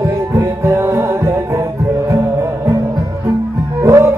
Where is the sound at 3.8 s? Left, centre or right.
Right.